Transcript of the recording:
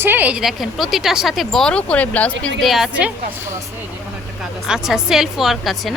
এই যে দেখেন, প্রতিটার সাথে বড় করে ব্লাউজ পিস দেওয়া আছে। আচ্ছা, সেলফ ওয়ার্ক আছে।